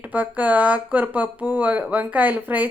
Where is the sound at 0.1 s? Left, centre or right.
Right.